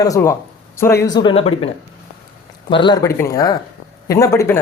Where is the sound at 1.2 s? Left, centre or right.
Left.